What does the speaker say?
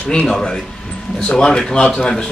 Screen already. And so I wanted to come out tonight, Mr.